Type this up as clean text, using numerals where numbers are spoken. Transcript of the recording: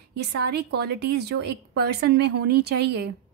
ये सारी क्वालिटीज़ जो एक पर्सन में होनी चाहिए।